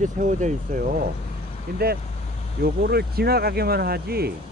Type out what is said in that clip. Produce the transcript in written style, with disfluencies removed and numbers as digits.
세워져 있어요. 근데 요거를 지나가기만 하지.